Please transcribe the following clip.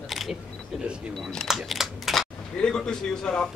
Really good to see you, sir. आप।